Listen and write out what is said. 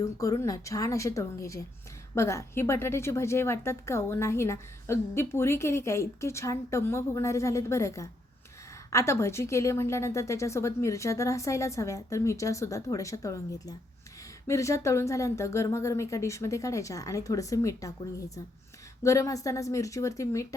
करून ना छान असे तळून घ्यायचे. बघा, ही बटाट्याची भजी वाटतात का हो? नाही ना, अगदी पुरी केली काय इतके छान टम्म फुगणारे झालेत बरं का. आता भजी केले म्हटल्यानंतर त्याच्यासोबत मिरच्या तर असायलाच हव्या, तर मिरच्यासुद्धा थोड्याशा तळून घेतल्या. मिरच्या तळून झाल्यानंतर गरमागरम एका डिशमध्ये काढायच्या आणि थोडंसं मीठ टाकून घ्यायचं. गरम असतानाच मिरचीवरती मीठ.